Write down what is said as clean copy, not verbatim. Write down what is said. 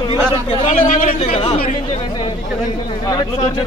కెమెరాలే రానివ్వట్లేదు కదా.